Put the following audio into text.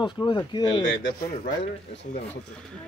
Los clubes aquí de... El de Definite Rider es el de nosotros.